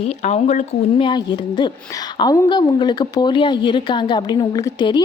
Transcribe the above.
அவங்களுக்கு உண்மையாக இருந்து அவங்க உங்களுக்கு போலியாக இருக்காங்க அப்படின்னு உங்களுக்கு தெரிய.